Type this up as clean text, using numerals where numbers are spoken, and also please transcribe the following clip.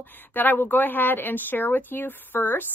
That I will go ahead and share with you first.